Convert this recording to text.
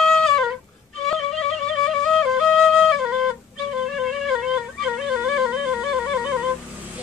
(no speech)